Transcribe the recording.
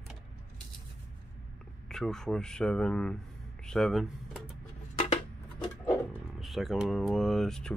2477. The second one was 2.